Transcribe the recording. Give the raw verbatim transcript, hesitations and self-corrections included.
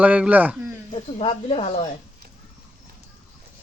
লাগে এগুলা। একটু ভাত দিলে ভালো হয়।